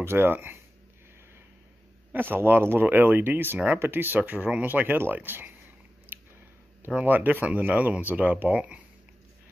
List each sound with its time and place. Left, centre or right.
0.0 s speech: right
2.1 s speech: right
6.1 s a sound: right
6.9 s speech: right